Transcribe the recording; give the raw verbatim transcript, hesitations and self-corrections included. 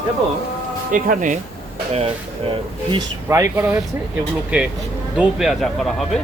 এবং এখানে fish fry করা হয়েছে, এগুলোকে দো পেঁয়াজা করা হবে।